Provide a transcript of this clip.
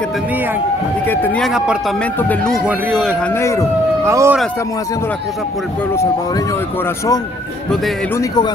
Que tenían y que tenían apartamentos de lujo en Río de Janeiro. Ahora estamos haciendo las cosas por el pueblo salvadoreño de corazón, donde el único